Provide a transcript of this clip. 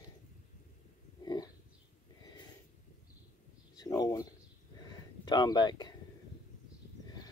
Yeah. It's an old one. Tombac.